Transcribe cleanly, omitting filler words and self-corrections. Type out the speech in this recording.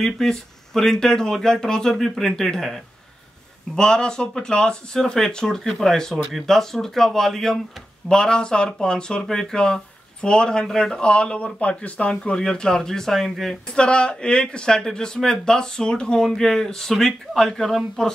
3 piece printed हो गया, trouser भी प्रिंटेड है। 1250 सिर्फ एक सूट की प्राइस होगी। 10 सूट का वॉल्यूम 12,500 रुपए का, 400 all over Pakistan courier charges आएंगे। इस तरह एक सेट जिसमें 10 सूट होंगे, स्विक अलकरम।